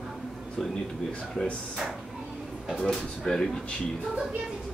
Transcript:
So it need to be expressed, otherwise it's very itchy.